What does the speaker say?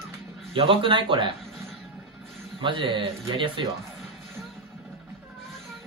やばくないこれ。マジでやりやすいわ。